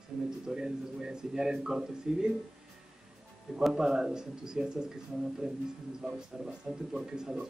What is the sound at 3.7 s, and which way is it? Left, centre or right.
A man's voice, centre.